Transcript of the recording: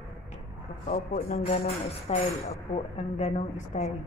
Paupo ng ganong style. Upo ng ganong style.